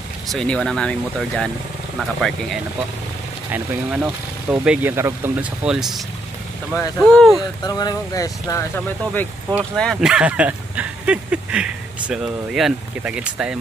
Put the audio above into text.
So iniwan na namin motor dyan, naka-parking. Ayun na po. Ayun na po yung ano, tubig, yung karugtong dun sa falls. Tanong nga guys, na sa may tubig, falls na yan. So yun, kita-kits tayo.